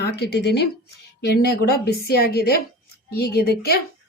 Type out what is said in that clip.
ಹಾಕಿಟ್ಟಿದ್ದೀನಿ. ಎಣ್ಣೆ ಕೂಡ ಬಿಸಿಯಾಗಿದೆ. ಈಗ ಇದಕ್ಕೆ.